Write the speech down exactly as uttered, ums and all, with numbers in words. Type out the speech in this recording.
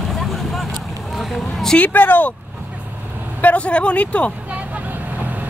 Sí, pero... Pero se ve bonito.